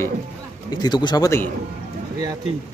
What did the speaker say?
Iki dituku sapa iki? Riyadi.